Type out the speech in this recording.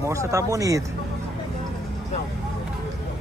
Mostra tá bonita.